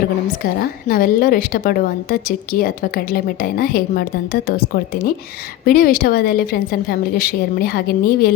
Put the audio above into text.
ಎಲ್ರಿಗೂ ನಮಸ್ಕಾರ. ನಾವೆಲ್ಲರೂ ಇಷ್ಟಪಡುವಂಥ ಚಿಕ್ಕಿ ಅಥವಾ ಕಡಲೆ ಮಿಠಾಯಿನ ಹೇಗೆ ಮಾಡೋದಂತ ತೋರಿಸ್ಕೊಡ್ತೀನಿ. ವಿಡಿಯೋ ಇಷ್ಟವಾದಲ್ಲಿ ಫ್ರೆಂಡ್ಸ್ ಆ್ಯಂಡ್ ಫ್ಯಾಮಿಲಿಗೆ ಶೇರ್ ಮಾಡಿ. ಹಾಗೆ ನೀವು.